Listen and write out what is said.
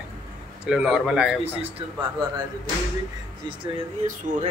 चलो नॉर्मल आया। सिस्टर बार बार आए थे, सिस्टर कहती है सो रहा।